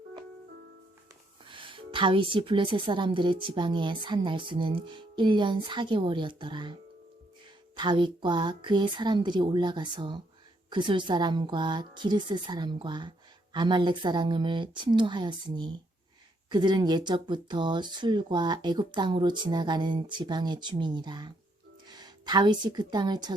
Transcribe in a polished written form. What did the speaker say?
다윗이 블레셋 사람들의 지방에 산 날수는 1년 4개월이었더라. 다윗과 그의 사람들이 올라가서 그술 사람과 기르스 사람과 아말렉 사람을 침노하였으니 그들은 옛적부터 술과 애굽 땅으로 지나가는 지방의 주민이라. 다윗이 그 땅을 쳐.